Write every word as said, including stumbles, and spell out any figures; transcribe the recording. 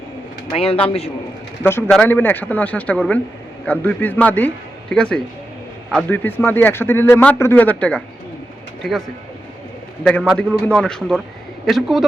ভেঙে দাম বেশি পড়বো। দর্শক যারা নেবেন একসাথে নেওয়ার চেষ্টা করবেন, কারণ দুই পিস মাদি, ঠিক আছে, আর দুই পিস মাদি একসাথে নিলে মাত্র দুই হাজার টাকা, ঠিক আছে। দেখেন মাদিগুলো কিন্তু অনেক সুন্দর। এসব কবুতর।